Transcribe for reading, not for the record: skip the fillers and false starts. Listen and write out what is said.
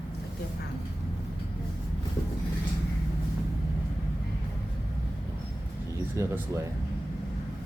ตะเกียบพัง สีเสื้อก็สวย